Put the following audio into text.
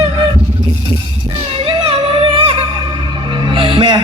แม่